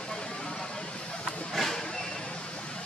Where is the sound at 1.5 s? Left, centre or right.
Centre.